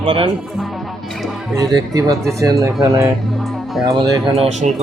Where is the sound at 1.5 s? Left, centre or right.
Centre.